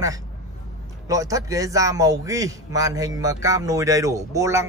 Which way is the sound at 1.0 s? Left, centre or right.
Centre.